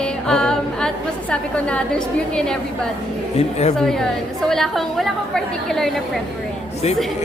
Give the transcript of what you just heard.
At masasabi ko na there's beauty in everybody. In everybody. So, yun. So, wala akong particular na preference. Safe.